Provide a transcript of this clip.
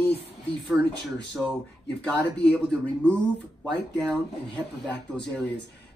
The furniture. So you've got to be able to remove, wipe down, and HEPA vac those areas.